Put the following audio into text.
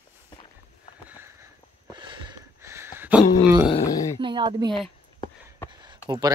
नहीं आदमी है। ऊपर।